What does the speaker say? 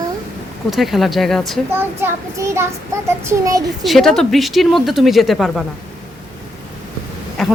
কোথায় খেলার জায়গা আছে? রাস্তাটা ছিনাই গেছিল। সেটা তো বৃষ্টির মধ্যে তুমি যেতে পারবা না। এখন।